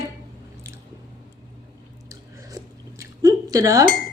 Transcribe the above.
Sarap.